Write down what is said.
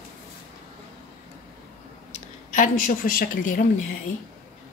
عاد نشوفوا الشكل ديالهم النهائي.